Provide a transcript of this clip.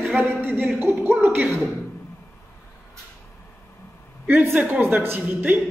L'intégralité ديال الكود كله كيخدم. Une séquence d'activités.